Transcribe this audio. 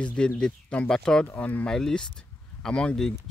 Is the number third on my list among the